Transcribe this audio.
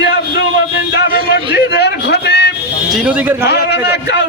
আব্দুল মতিন জামে মসজিদের খতিব চিনুদিকের মাওলানা।